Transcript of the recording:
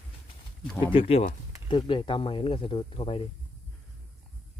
หอม ตึกๆ ด้วยวะ ตึกเลย ตำใหม่มันก็สะดุดเข้าไปดิ